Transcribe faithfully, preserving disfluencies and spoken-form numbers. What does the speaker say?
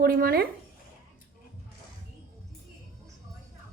পরিমাণে।